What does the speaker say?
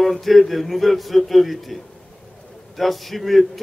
Volonté des nouvelles autorités d'assumer.